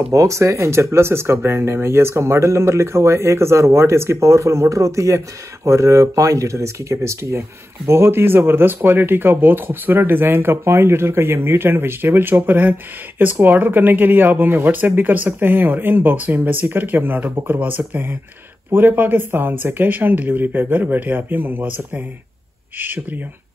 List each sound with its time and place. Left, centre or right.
0.1 s speech: right